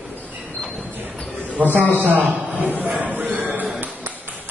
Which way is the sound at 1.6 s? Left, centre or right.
Right.